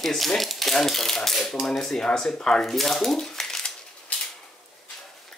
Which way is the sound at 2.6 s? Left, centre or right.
Centre.